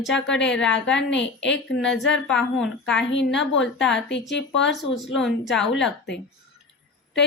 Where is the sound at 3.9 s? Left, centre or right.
Left.